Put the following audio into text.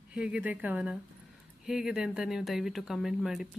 ಹೇಗಿದೆ ಕವನ, ಹೇಗಿದೆ ಅಂತ ನೀವು ದಯವಿಟ್ಟು ಕಮೆಂಟ್ ಮಾಡಿ.